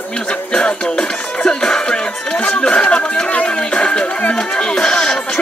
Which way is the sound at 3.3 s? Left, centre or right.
Left.